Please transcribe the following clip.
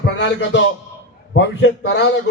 ప్రణాళికతో భవిష్యత్ తరాలకు.